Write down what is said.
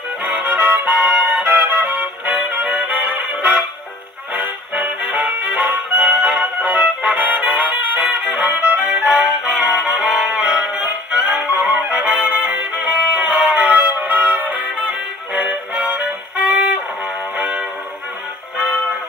(no speech)